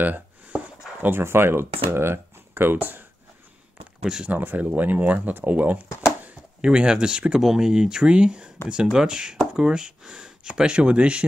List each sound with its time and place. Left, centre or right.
0.0 s a sound: right
1.0 s speech: right
4.0 s speech: centre
4.3 s speech: right
6.6 s speech: centre